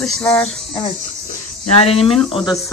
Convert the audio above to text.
Arkadaşlar, evet. Yarenimin odası.